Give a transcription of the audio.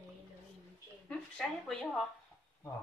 Saib puas yog.